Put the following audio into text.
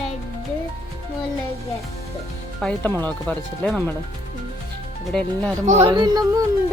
Red മുളക്. പഴുത്ത മുളകൊക്കെ പറിച്ചില്ലേ നമ്മൾ? ഇവിടെ എല്ലാവരും മുളക്. ഒരെണ്ണമുണ്ട്.